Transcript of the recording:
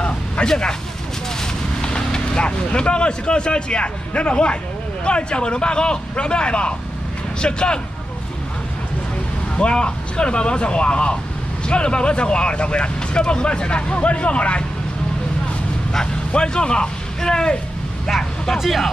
来这来，来200块一个小姐，200块，过来食无200块，有人要爱无？一个，无啊，一个200块才偌吼，一个200块才偌来，头过来，一个100块钱来，我跟你讲吼来，来，我跟你讲吼，那个来，大姐哦。